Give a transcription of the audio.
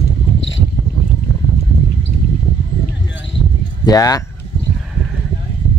Dạ.